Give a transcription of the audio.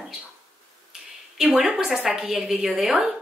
Mismo. Y bueno, pues hasta aquí el vídeo de hoy.